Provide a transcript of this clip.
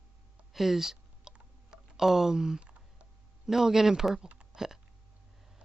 His, no, again in purple.